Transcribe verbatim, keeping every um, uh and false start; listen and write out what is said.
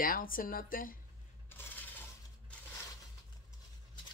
Down to nothing.